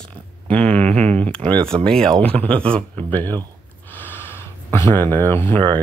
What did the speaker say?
Mm-hmm. I mean, it's a meal. It's a meal. I know, right.